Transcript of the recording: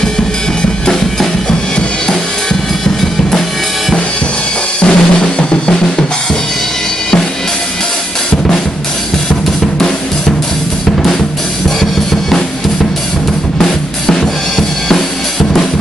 (no speech)